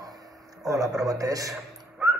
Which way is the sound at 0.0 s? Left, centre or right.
Right.